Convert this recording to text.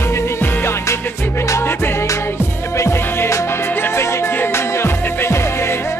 Yɛne yie a yɛde so bɛdidi bi. Ɛbɛyɛ yie, ɛbɛyɛ yie, minya, ɛbɛyɛ yie.